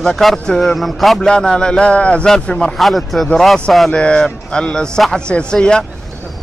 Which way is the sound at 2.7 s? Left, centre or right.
Centre.